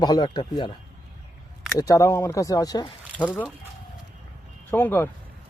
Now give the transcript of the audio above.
ভালো একটা পেয়ারা, এ চারাও আমার কাছে আছে। ধরো তো শুভঙ্কর।